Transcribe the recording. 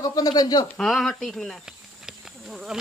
Gopon da ben jo. हाँ, हाँ, thik mena.